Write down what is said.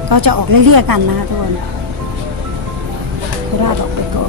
ก็จะออกเรื่อยๆกันนะคะทุกคน ราดออกไปก่อน